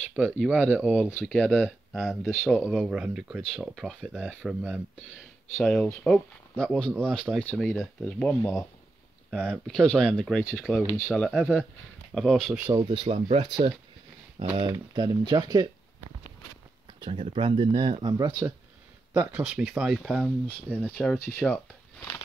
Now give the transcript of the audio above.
But you add it all together and there's sort of over 100 quid sort of profit there from sales. Oh, that wasn't the last item either. There's one more. Because I am the greatest clothing seller ever, I've also sold this Lambretta denim jacket. Try and get the brand in there, Lambretta. That cost me £5 in a charity shop.